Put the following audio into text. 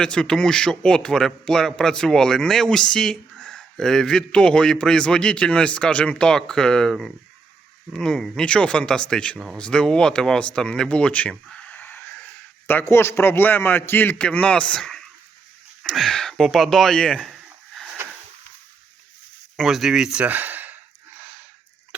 Тому що отвори працювали не усі. Від того і производительність, скажімо так, ну, нічого фантастичного. Здивувати вас там не було чим. Також проблема тільки в нас попадає. Ось дивіться.